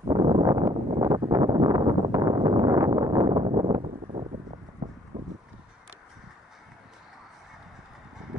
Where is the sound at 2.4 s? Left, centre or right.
Right.